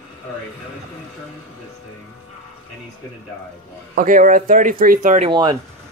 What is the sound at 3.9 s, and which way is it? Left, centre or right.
Speech, right.